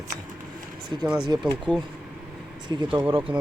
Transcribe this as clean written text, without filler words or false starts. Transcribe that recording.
Скільки у нас є пилку, скільки того року.